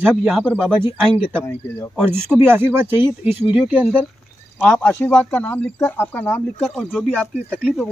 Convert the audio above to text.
जब यहाँ पर बाबा जी आएंगे तब। आएंगे जब। और जिसको भी आशीर्वाद चाहिए तो इस वीडियो के अंदर आप आशीर्वाद का नाम लिखकर, आपका नाम लिखकर और जो भी आपकी तकलीफ है।